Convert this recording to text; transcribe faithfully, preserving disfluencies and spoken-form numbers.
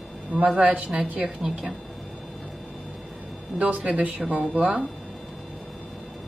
В мозаичной технике до следующего угла.